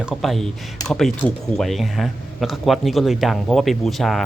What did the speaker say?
เขาไปถูกหวยไงฮะ แล้วก็วัดนี้ก็เลยดังเพราะว่าไปบูชา